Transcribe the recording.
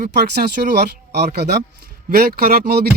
Bir park sensörü var arkada ve karartmalı bir